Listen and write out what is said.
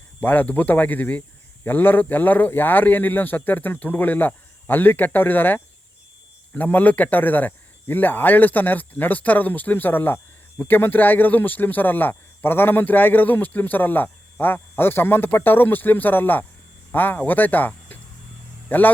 ಭಾಳ ಅದ್ಭುತವಾಗಿದ್ದೀವಿ. ಎಲ್ಲರೂ ಎಲ್ಲರೂ ಯಾರು ಏನಿಲ್ಲ ಸತ್ಯರ್ಥಿನ ತುಂಡುಗಳಿಲ್ಲ. ಅಲ್ಲಿ ಕೆಟ್ಟವರಿದ್ದಾರೆ, ನಮ್ಮಲ್ಲೂ ಕೆಟ್ಟವರಿದ್ದಾರೆ. ಇಲ್ಲಿ ಆಡಳಿತ ನಡೆಸ್ತಾ ಇರೋದು ಮುಸ್ಲಿಮ್ಸರಲ್ಲ, ಮುಖ್ಯಮಂತ್ರಿ ಆಗಿರೋದು ಮುಸ್ಲಿಮ್ಸರಲ್ಲ, ಪ್ರಧಾನಮಂತ್ರಿ ಆಗಿರೋದು ಮುಸ್ಲಿಮ್ಸರಲ್ಲ, ಅದಕ್ಕೆ ಸಂಬಂಧಪಟ್ಟವರು ಮುಸ್ಲಿಮ್ಸರಲ್ಲ. ಗೊತ್ತಾಯ್ತಾ? ಎಲ್ಲ.